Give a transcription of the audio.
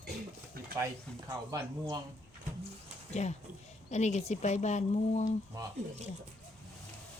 สิไปกินข้าวบ้านม่วง จ้ะ อันนี้ก็สิไปบ้านม่วง บ่ จ้ะ.